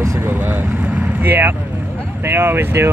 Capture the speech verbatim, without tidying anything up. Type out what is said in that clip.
To go last. Yeah, they always do.